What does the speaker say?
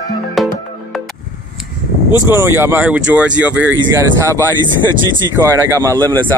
What's going on, y'all? I'm out here with Georgie over here. He's got his Hotbodies GT car, and I got my Limitless.